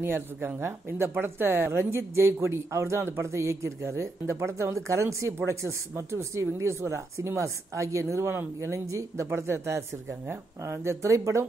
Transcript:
பணியாற்றிருக்காங்க. இந்த படத்தை ரஞ்சித் ஜெயக்கொடி அவர் தான் அந்த படத்தை இயக்கியிருக்காரு. இந்த படத்தை வந்து கரன்சி புரொடக்ஷன்ஸ் மற்றும் ஸ்ரீ வெங்கடேஸ்வரா சினிமாஸ் ஆகிய நிறுவனம் இணைஞ்சு இந்த படத்தை தயாரிச்சிருக்காங்க. இந்த திரைப்படம்.